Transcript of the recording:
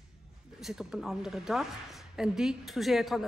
Zit op een andere dag. En die exposeert dan.